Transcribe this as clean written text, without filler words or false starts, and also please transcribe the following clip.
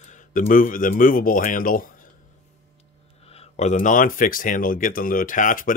The movable handle or the non-fixed handle, get them to attach. But